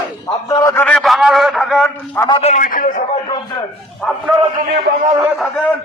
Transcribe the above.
আপনারা যদি বাঙাল হয়ে থাকেন, আমাদের মিছিলে সবাই যোগ দেন। আপনারা যদি বাঙাল হয়ে থাকেন।